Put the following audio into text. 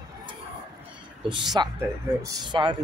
It was Saturday, no, it was Friday.